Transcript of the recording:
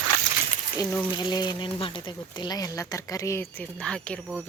ಇನ್ನು ಮೇಲೆ ಏನೇನು ಮಾಡಿದೆ ಗೊತ್ತಿಲ್ಲ, ಎಲ್ಲ ತರಕಾರಿ ತಿಂದು ಹಾಕಿರ್ಬೋದು.